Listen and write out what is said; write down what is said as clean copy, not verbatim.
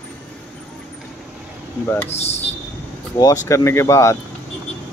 बस वॉश करने के बाद।